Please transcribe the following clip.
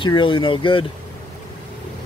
Really no good.